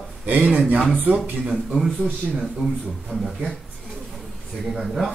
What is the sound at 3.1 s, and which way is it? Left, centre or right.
Speech, centre.